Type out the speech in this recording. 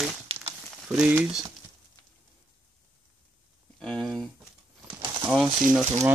For these, and I don't see nothing wrong.